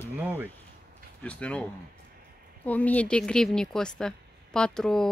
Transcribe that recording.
Новий. Este nou. 1000 de grivni costă. 4.